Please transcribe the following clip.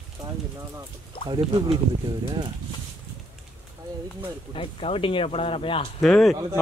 அவர் எப்படி பிடிக்குது பத்தி அவரு? கவட்டிங்கிற படாதப்பையா. டேய்.